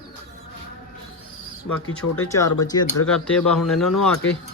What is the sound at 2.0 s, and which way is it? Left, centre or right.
Speech, left.